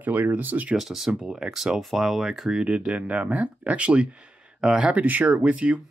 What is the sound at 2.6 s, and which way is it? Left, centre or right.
Speech, right.